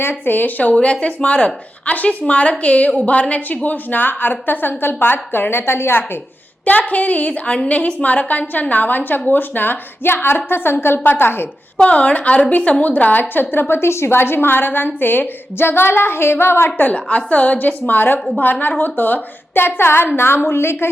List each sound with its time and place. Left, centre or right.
0.0 s a woman's voice: left
6.7 s a woman's voice: left
11.8 s a woman's voice: left
16.9 s a woman's voice: left